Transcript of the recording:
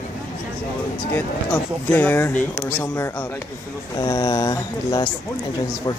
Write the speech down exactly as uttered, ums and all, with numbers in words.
So to get up there or somewhere up, uh, the last entrance is for.